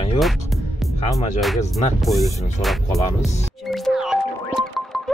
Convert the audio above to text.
Yo'q, hamma joyga знак qo'yilishini so'rab qolamiz.